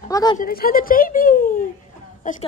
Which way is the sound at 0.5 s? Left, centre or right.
Left.